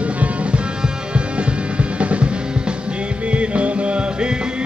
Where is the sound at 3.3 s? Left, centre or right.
Right.